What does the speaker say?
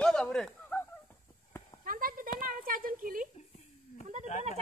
বাবুরে। শান্তা একটু দে না, আমরা চারজন খেলি। শান্তা একটু দে না।